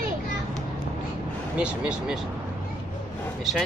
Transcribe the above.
Миша, Миша, Миша. Мишань.